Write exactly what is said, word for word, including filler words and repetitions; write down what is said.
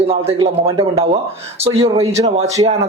നാളത്തേക്കുള്ള momentum ഉണ്ടാവുക. So ഈ ഒരു റേഞ്ചിനെ വാച്ച് ചെയ്യുക.